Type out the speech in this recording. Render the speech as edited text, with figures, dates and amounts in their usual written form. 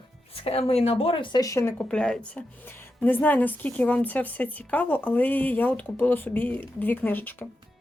Схеми і набори все ще не купляються. Не знаю, наскільки вам це все цікаво, але я от купила собі дві книжечки.